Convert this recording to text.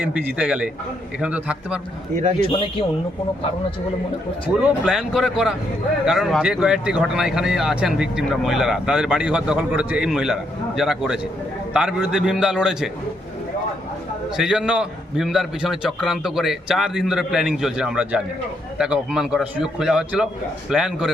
MP জিতে গেলে এখানে তো থাকতে পারবে না। এর আগে পিছনে কি অন্য কোনো কারণ আছে বলে মনে করছেন? পুরো প্ল্যান করে করা, কারণ যে কয়েকটি ঘটনা এখানে আছেন ভিকটিমরা মহিলারা, তাদের বাড়ি ঘর দখল করেছে এই মহিলারা যারা করেছে, তার বিরুদ্ধে ভীমদা লড়েছে। সেই জন্য ভীমদার পিছনে চক্রান্ত করে 4 দিন ধরে প্ল্যানিং চলছে, আমরা জানি। তাকে অপমান করার সুযোগ খোঁজা হচ্ছিল, প্ল্যান করে।